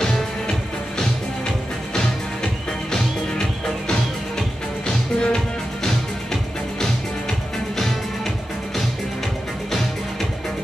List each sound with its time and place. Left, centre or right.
2.9 s music: centre
6.8 s music: centre